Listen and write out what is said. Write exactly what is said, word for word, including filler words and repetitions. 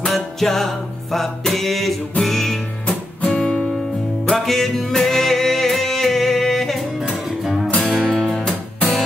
My job five days a week. Rocket Man.